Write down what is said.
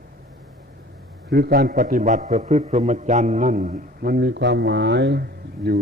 คือการปฏิบัติประพฤติพรหมจรรย์นั่นมันมีความหมายอยู่